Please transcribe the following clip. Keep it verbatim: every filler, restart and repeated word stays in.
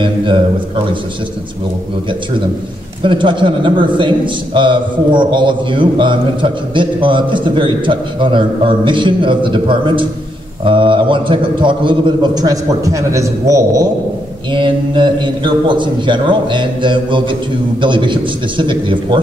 And uh, with Carly's assistance, we'll, we'll get through them. I'm going to touch on a number of things uh, for all of you. I'm going to touch a bit, uh, just a very touch on our, our mission of the department. Uh, I want to take, talk a little bit about Transport Canada's role in, uh, in airports in general, and uh, we'll get to Billy Bishop specifically, of course.